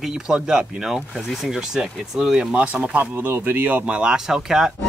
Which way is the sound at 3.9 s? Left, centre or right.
Centre.